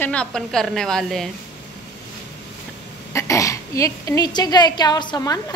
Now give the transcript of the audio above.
अपन करने वाले हैं. ये नीचे गए क्या और सामान?